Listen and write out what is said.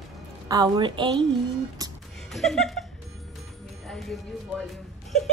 Hour 8. Wait, I'll give you volume.